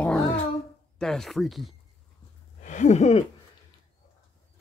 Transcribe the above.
Darn. That is freaky.